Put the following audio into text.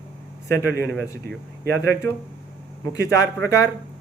Central યુનિવર્સિટીઓ. યાદ રાખજો, મુખ્ય ચાર પ્રકાર.